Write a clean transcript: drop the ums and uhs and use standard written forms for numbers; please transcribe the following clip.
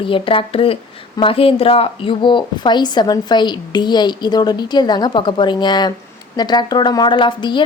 Tractor Mahindra Yuvo 575 DI. இதோட detail தாங்க பார்க்க போகிறீங்க. இந்த டிராக்டரோட model of the year.